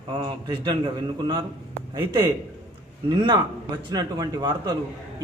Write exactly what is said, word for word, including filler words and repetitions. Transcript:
ప్రెసిడెంట్గా ఎన్నుకున్నారు. అయితే నిన్న వచ్చినటువంటి వార్తలు.